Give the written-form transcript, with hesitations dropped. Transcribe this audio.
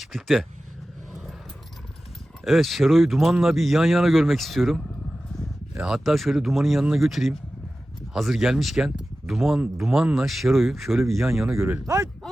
Çiftlikte. Evet, Şero'yu Duman'la bir yan yana görmek istiyorum. Hatta şöyle Duman'ın yanına götüreyim. Hazır gelmişken Duman'la Şero'yu şöyle bir yan yana görelim.